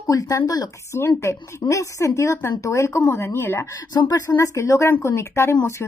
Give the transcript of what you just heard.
Ocultando lo que siente. En ese sentido, tanto él como Daniela son personas que logran conectar emocionalmente.